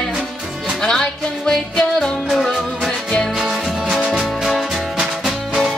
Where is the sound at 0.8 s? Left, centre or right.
Centre.